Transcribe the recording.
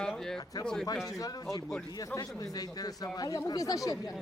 A czemu pani za ludzi mówi? Jesteśmy zainteresowani. Ale ja mówię za siebie.